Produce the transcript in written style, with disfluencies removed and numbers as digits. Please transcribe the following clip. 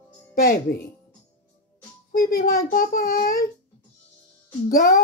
Baby, we be like, bye-bye. Go.